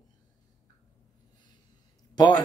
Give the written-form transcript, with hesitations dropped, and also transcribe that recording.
Part.